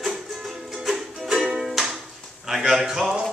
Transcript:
I got a call.